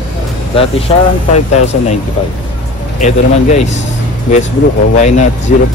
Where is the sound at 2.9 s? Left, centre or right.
Left.